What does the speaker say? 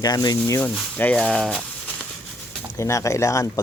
Ganun yun. Kaya kinakailangan pag